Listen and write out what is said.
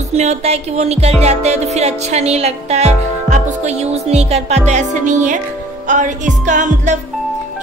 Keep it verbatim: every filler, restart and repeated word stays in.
उसमें होता है कि वो निकल जाते हैं तो फिर अच्छा नहीं लगता है, आप उसको यूज़ नहीं कर पाते, ऐसे नहीं है। और इसका मतलब।